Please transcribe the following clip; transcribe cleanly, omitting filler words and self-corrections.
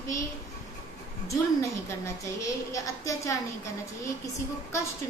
पे जुल्म नहीं करना चाहिए या अत्याचार नहीं करना चाहिए, किसी को कष्ट।